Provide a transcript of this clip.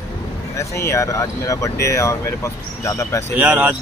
ऐसे ही यार, आज मेरा बर्थडे है और मेरे पास ज़्यादा पैसे यार आज।